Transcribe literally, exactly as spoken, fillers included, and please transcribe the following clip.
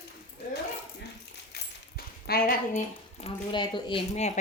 ไปละทีนี้เอาดูแลตัวเองแม่ไป